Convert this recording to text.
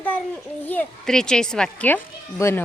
43 वाक्य बनव.